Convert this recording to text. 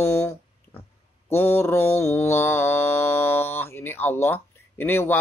Kurullah, ini Allah. Ini